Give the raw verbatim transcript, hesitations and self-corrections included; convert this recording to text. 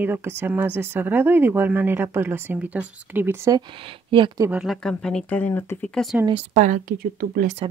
Que sea más de su agrado y de igual manera pues los invito a suscribirse y activar la campanita de notificaciones para que YouTube les avise.